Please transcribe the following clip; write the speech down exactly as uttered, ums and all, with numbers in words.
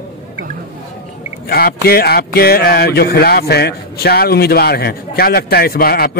आपके आपके जो खिलाफ हैं चार उम्मीदवार हैं, क्या लगता है इस बार आप?